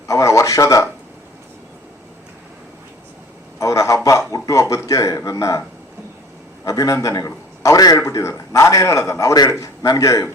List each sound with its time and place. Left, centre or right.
0.1 s a man's voice: left
3.6 s a man's voice: left
6.7 s a man's voice: left